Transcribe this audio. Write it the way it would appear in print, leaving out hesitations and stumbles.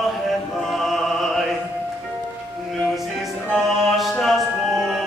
Headline. News is crushed as.